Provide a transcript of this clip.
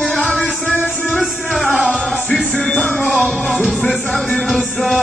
Jarica je čvrsta, svi se tamo, srce zadnji prsta.